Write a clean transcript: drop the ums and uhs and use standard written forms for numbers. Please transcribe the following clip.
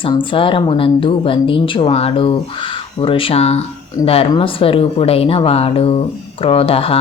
సంసారమునందు బంధించువాడు. వృష ధర్మస్వరూపుడైన వాడు. క్రోధ.